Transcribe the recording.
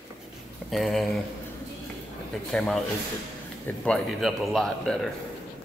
And it came out, it brightened it up a lot better.